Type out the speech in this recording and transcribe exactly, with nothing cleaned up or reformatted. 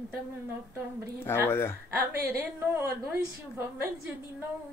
În octombrie. Aoleu. Am no, lui și vă merge din nou.